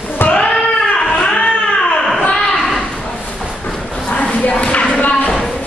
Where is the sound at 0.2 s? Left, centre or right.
Left.